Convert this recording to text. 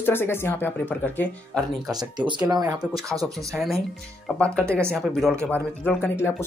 इस तरह से गाइस यहाँ पे आप रेफर करके अर्निंग कर सकते हो। उसके अलावा यहाँ पे कुछ खास ऑप्शन है नहीं। अब बात करते हैं गाइस यहाँ पे विड्रॉल के बारे में। विड्रॉल करने के लिए आपको